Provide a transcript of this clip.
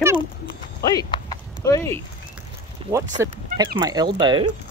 Come on. Oi, oi. What's the peck my elbow?